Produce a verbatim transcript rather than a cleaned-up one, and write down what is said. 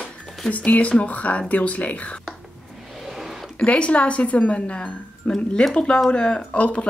Dus die is nog uh, deels leeg. In deze la zitten mijn, uh, mijn lippotloden, oogpotloden.